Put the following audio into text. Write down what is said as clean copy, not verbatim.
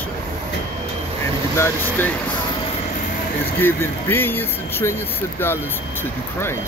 And the United States is giving billions and trillions of dollars to Ukraine.